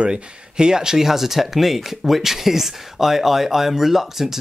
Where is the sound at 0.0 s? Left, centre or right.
Right.